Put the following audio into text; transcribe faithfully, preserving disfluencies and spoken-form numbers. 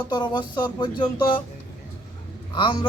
সতেরো বছর পর্যন্ত আমরা।